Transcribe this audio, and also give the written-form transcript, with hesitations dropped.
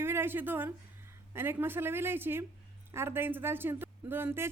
विलायची 2 आणि एक मसाला विलायची, अर्धा इंच दालचिनी, 2 तेज.